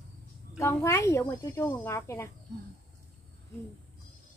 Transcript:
Con khoái ví dụ mà chua chua ngọt ngọt vậy nè. Ừ.